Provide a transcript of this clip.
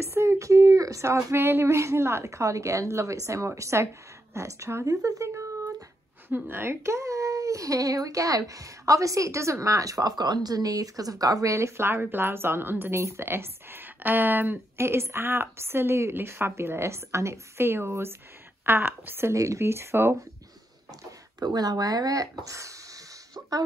So cute. So I really, really like the cardigan. Love it so much. So let's try the other thing on. Okay, here we go. Obviously it doesn't match what I've got underneath because I've got a really flowery blouse on underneath this. It is absolutely fabulous and it feels absolutely beautiful. But will I wear it? I